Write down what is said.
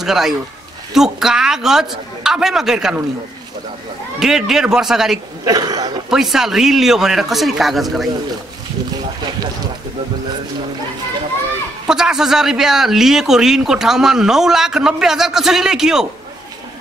गरायो। त्यो कागज आफैमा गैर कानुनी हो। डेढ डेढ वर्ष अगाडि पैसा ऋण लियो भनेर कसरी कागज गराइयो त? 50,000 रुपियाँ लिएको ऋणको ठाउँमा 9,90,000 कसरी लेखियो?